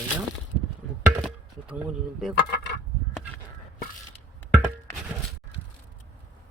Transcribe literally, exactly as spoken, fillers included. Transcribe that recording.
덩어리는 빼고.